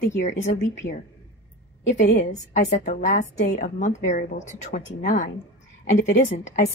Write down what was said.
The year is a leap year. If it is, I set the last day of month variable to 29, and if it isn't, I